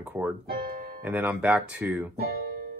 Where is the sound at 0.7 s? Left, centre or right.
Right.